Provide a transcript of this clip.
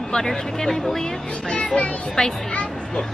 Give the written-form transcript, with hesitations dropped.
Butter chicken, I believe. Spicy.